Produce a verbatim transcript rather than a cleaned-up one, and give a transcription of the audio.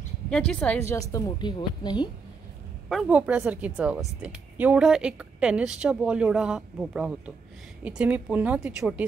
याची साईज जास्त मोठी होत नाही, पण भोपळ्यासारखी चव असते. एवढा एक टेनिसच्या बॉल एवढा हा भोपळा होतो. इथे मी पुन्हा ती छोटी.